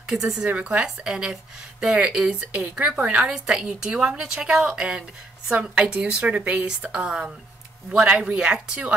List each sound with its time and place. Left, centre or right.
0.0 s speech: centre
0.5 s speech: right
0.8 s a woman's voice: centre
3.3 s a woman's voice: centre